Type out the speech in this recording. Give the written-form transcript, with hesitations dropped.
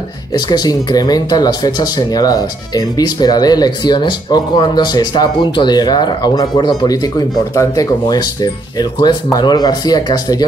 es que se incrementan las fechas señaladas en víspera de elecciones o cuando se está a punto de llegar a un acuerdo político importante como este. El juez Manuel García Castellón.